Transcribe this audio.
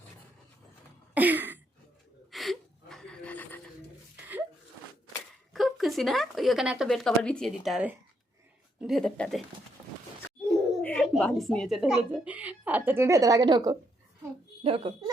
খুব খুশি না? ওই ওখানে একটা বেড কভার বিছিয়ে দিতে হবে ভেতরটাতে। বালিশ নিয়ে চলে এসেছে। আচ্ছা, তুমি ভেতর আগে ঢোকো, ঢোকো।